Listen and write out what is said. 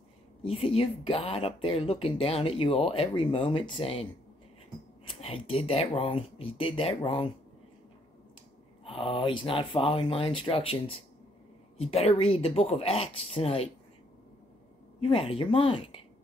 You think you have God up there looking down at you all every moment saying, I did that wrong. He did that wrong. Oh, he's not following my instructions. You better read the book of Acts tonight. You're out of your mind.